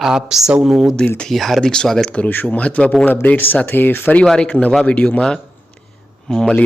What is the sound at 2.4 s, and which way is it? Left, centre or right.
Speech, centre.